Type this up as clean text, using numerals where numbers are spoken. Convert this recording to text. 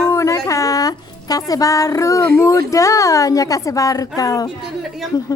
นะคะ Kasih baru mudanya kasih baru kau. Kita yang.